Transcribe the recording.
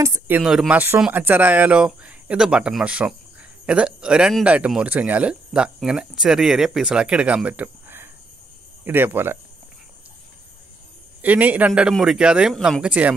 ഇന്നൊരു മഷ്റൂം അച്ചാറായാലോ? ഇത് button mushroom. ഇത് രണ്ടായിട്ട് മുറിച്ച് കഴിഞ്ഞാൽ ഇതാ ഇങ്ങനെ ചെറിയ ചെറിയ പീസുകളാക്കി എടുക്കാൻ പറ്റും ഇതേപോലെ. ഇനി രണ്ടായിട്ട് മുറിക്കാതെയും നമുക്ക് ചെയ്യാൻ.